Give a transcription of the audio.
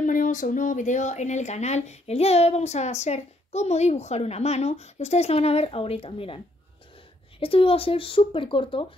Bienvenidos a un nuevo video en el canal. El día de hoy vamos a hacer cómo dibujar una mano. Y ustedes la van a ver ahorita, miren. Este video va a ser súper corto.